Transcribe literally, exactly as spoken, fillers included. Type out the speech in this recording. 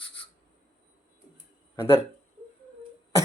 धर.